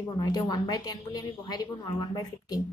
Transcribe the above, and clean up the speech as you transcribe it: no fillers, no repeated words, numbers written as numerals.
দিব নোৱাৰোঁ। এতিয়া 1/10 বুলি আমি বহাই দিব নোৱাৰোঁ, 1/15।